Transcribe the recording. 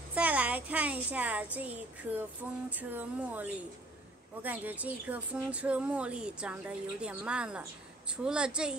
再来看一下这一颗风车茉莉，我感觉这一颗风车茉莉长得有点慢了，除了这。